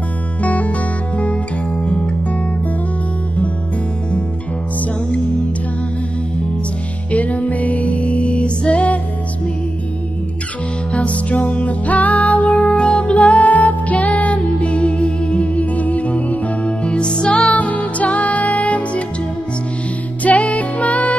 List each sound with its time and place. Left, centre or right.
0.4 s music: left
4.7 s music: left
10.9 s music: left
20.2 s music: left